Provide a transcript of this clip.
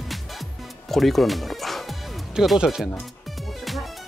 これいくらなんだろう。这个多少钱呢？ 50块。